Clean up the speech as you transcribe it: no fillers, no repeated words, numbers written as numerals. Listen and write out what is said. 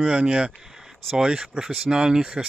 Svojih profesionalnih.